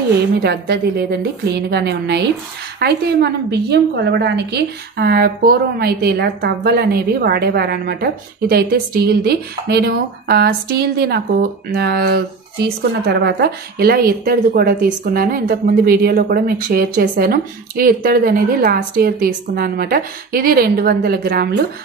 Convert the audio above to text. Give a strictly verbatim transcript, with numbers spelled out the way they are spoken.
ఏమి రద్దది లేదండి, క్లీన్గానే ఉన్నాయి. అయితే మనం బియ్యం కొలవడానికి పూర్వం అయితే ఇలా తవ్వలు అనేవి వాడేవారు అనమాట. ఇదైతే స్టీల్ది. నేను స్టీల్ది నాకు తీసుకున్న తర్వాత ఇలా ఇత్తడిది కూడా తీసుకున్నాను. ఇంతకుముందు వీడియోలో కూడా మీకు షేర్ చేశాను. ఈ ఇత్తడిది అనేది లాస్ట్ ఇయర్ తీసుకున్నాను అనమాట. ఇది రెండు వందల గ్రాములు.